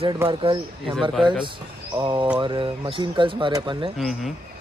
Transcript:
Z bar curl, hammer curls और machine curls मारे अपन ने।